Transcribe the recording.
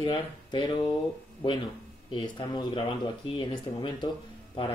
Pero bueno, estamos grabando aquí en este momento para